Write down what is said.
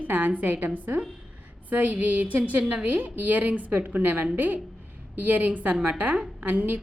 Fancy items. So ఇవి చిన్న చిన్నవి ఇయర్ రింగ్స్ పెట్టుకునేవండి, ఇయర్ రింగ్స్ అనమాట అన్నీ.